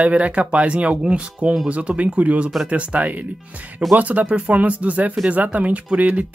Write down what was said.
é capaz em alguns combos. Eu tô bem curioso para testar ele. Eu gosto da performance do Zephyr exatamente por ele.